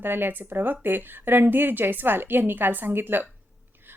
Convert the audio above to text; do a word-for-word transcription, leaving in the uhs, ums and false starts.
मंत्रालयाचे प्रवक्ते रणधीर जयस्वाल यांनी काल सांगितलं.